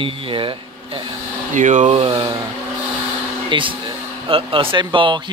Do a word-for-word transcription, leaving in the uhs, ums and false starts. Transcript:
Yeah, you uh, is uh, assemble.